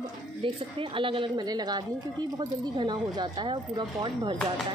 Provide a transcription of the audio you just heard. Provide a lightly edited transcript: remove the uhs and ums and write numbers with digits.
देख सकते हैं अलग अलग मैंने लगा दी क्योंकि बहुत जल्दी घना हो जाता है और पूरा पॉट भर जाता है।